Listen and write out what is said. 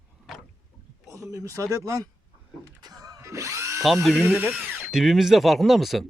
Oğlum bir müsaade et lan. Tam dibimizde, farkında mısın?